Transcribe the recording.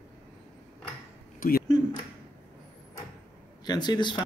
You can see this.